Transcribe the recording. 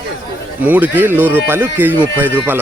3 కేజీలు 100 రూపాయలు, కేజీ 35 రూపాయలు.